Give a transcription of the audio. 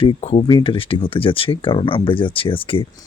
খুবই ইন্টারেস্টিং হতে যাচ্ছে, কারণ আমরা যাচ্ছি আজকে।